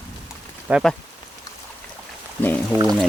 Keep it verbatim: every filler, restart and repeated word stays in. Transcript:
ไปไป นี่หูนี่.